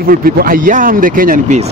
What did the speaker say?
People, I am the Kenyan Beast.